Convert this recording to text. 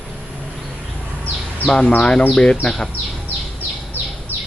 บ้านไม้น้องเบสนะครับ